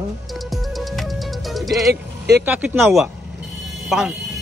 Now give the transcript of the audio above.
एक का कितना हुआ? 5।